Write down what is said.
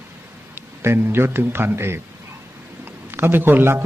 เป็นยศถึงพันเอก เขาเป็นคนรัก